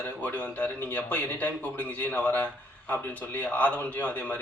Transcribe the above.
ஓடி வந்துட்டார். நீங்கள் எப்போ எனி டைம் கூப்பிடுங்க ஜி, நான் வரேன் அப்படின்னு சொல்லி ஆதவன்ஜியும் அதே மாதிரி.